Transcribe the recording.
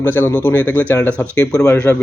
তোমরা চ্যানেল নতুন হয়ে থাকলে চ্যানেলটা সাবস্ক্রাইব করবে আর সব।